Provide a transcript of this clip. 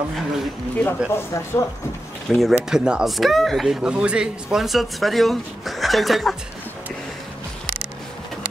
When you're ripping that Avosi hoodie, Avosi sponsored video. Shout out.